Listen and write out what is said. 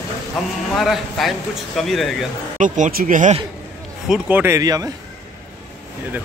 हमारा टाइम कुछ कम ही रह गया। हम लोग पहुंच चुके हैं food court area में। ये देखो।